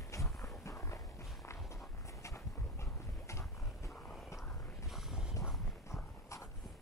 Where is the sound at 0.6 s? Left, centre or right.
Left.